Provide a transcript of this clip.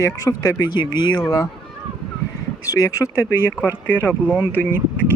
Якщо в тебе є вілла, якщо в тебе є квартира в Лондоні, такі.